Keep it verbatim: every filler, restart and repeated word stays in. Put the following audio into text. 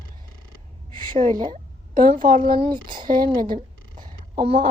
Şöyle ön farlarını hiç sevmedim. Ama